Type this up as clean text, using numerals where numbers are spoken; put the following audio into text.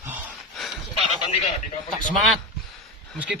Tetap semangat. Meski